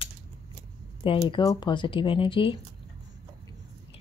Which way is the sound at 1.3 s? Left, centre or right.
Centre.